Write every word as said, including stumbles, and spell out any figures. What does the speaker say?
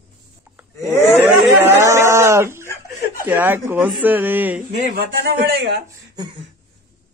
ओ यार क्या कोसे रे। नहीं बताना पड़ेगा।